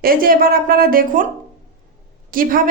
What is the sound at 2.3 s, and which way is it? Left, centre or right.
Speech, right.